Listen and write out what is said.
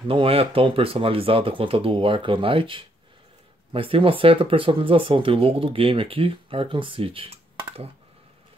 Não é tão personalizada quanto a do Arkham Knight, mas tem uma certa personalização. Tem o logo do game aqui, Arkham City, tá?